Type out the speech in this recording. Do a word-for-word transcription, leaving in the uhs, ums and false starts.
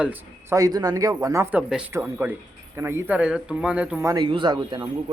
So ಇದು ನನಗೆ one of the best ಅಂದ್ಕೊಳ್ಳಿ, ಯಾಕಂದ್ರೆ ಈ ಥರ ಇದ್ರೆ ತುಂಬ ಅಂದರೆ ತುಂಬಾ ಯೂಸ್ ಆಗುತ್ತೆ ನಮಗೂ.